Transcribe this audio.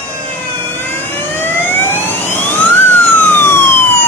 (no speech)